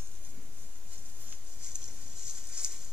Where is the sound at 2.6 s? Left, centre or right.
Centre.